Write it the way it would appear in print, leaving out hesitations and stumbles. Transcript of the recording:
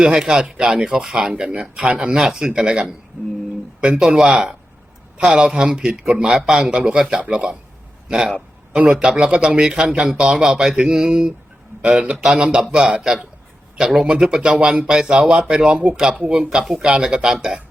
พื่อให้ข้าราชการเนี่ยเขาคานกันนะคานอำนาจซึ่งกันและกัน เป็นต้นว่า ถ้าเราทำผิดกฎหมายปั้งตำรวจก็จับเราก่อน นะตำรวจจับเราก็ต้องมีขั้นตอนว่าไปถึง ตามลำดับว่าจากลงบันทึกประจำวันไปสารวัตรไปรองผู้กำกับผู้กำกับผู้การอะไรก็ตามแต่